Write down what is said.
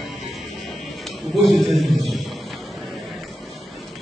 Obosi.